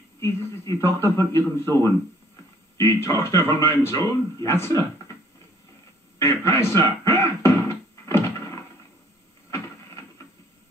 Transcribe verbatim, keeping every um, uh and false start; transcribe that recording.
Dieses ist die Tochter von Ihrem Sohn. Die Tochter von meinem Sohn? Ja, Sir. Erpresser, hä?